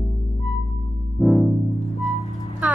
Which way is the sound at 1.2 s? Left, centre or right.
Centre.